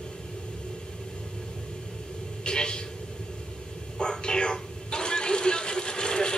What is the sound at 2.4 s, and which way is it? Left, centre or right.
Speech, left.